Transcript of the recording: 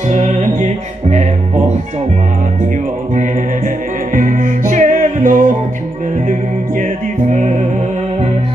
Evo zo wa tuo nhie. Shevno themvü lu kedi pfü,